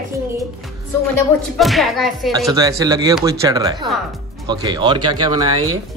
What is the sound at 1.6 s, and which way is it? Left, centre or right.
Speech, centre.